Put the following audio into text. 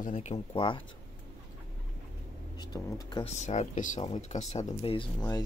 Fazendo aqui um quarto. Estou muito cansado, pessoal, muito cansado mesmo, mas.